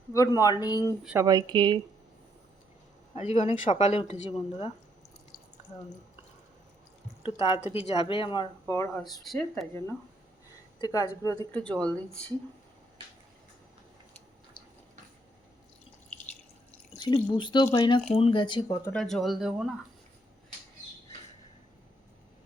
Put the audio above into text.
Good morning সবাইকে। আজকে অনেক সকালে উঠেছি বন্ধুরা, কারণ একটু তাড়াতাড়ি যাবে আমার বর হসপিটালে, তাই জন্য তো গাছগুলোতে একটু জল দিচ্ছি। অ্যাকচুয়ালি বুঝতেও পারি না কোন গাছে কতটা জল দেবো না।